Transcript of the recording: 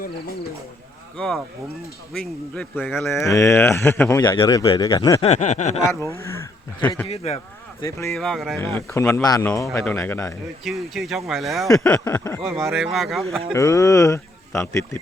ก็ผมวิ่งด้วยเปื่อยกันเลย เออผมอยากจะเรื่อยเปื่อยด้วยกัน ทุกวันผมใช้ชีวิตแบบเสเพลบ้างอะไรบ้าง คนบ้านๆเนาะไปตรงไหนก็ได้ ชื่อช่องใหม่แล้วโอ้ยมาแรงมากครับ เออตามติดติด